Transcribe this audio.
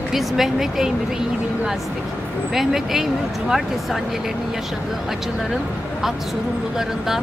Biz Mehmet Eymür'ü iyi bilmezdik. Mehmet Eymür, cumartesi annelerinin yaşadığı acıların sorumlularından.